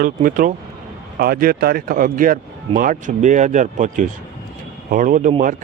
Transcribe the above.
ખેડૂત મિત્રો, આજે તારીખ 11 માર્ચ 2025, હળવદ માર્કેટ.